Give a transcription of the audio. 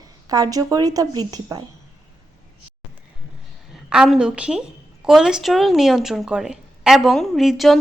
কার্যকারিতা বৃদ্ধি পায়। আমলকি কোলেস্টেরল নিয়ন্ত্রণ করে এবং হৃদযন্ত্র।